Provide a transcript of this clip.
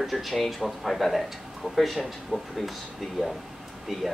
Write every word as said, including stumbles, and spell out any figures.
Temperature change multiplied by that coefficient will produce the, um, the uh,